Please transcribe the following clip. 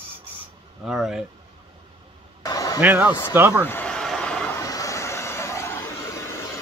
All right. Man, that was stubborn.